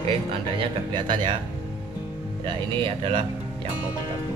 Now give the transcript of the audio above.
Oke, tandanya sudah kelihatan ya. Ya, ini adalah yang mau kita buat.